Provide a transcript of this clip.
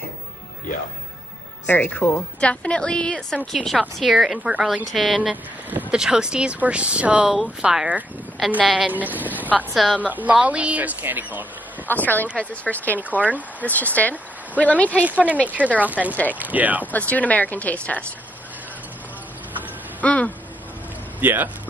Yeah. Very cool. Definitely some cute shops here in Portarlington. The Toasties were so fire. And then got some lollies. First candy corn. Australian tries his first candy corn. This just in. Wait, let me taste one and make sure they're authentic. Yeah. Let's do an American taste test. Yeah.